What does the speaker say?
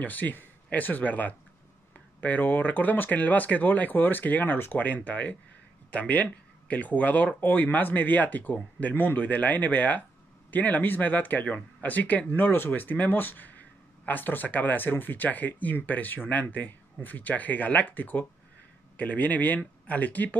Sí, eso es verdad. Pero recordemos que en el básquetbol hay jugadores que llegan a los 40, ¿eh? También que el jugador hoy más mediático del mundo y de la NBA tiene la misma edad que Ayón. Así que no lo subestimemos. Astros acaba de hacer un fichaje impresionante, un fichaje galáctico, que le viene bien al equipo.